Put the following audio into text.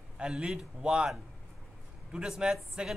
and lead 1. Today's match, second.